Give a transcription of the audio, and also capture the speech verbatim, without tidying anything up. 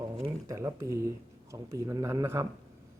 ของแต่ละปีของปีนั้นๆนะครับ